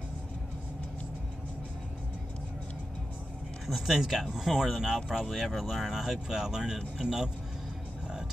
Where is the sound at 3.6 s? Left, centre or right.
Centre.